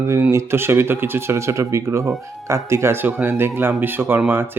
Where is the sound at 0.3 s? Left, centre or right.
Right.